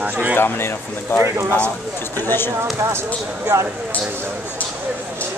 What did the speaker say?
He was dominating from the guard and mount, just position. There he goes.